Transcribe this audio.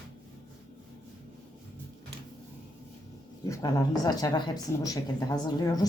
Yufkalarımızı açarak hepsini bu şekilde hazırlıyoruz.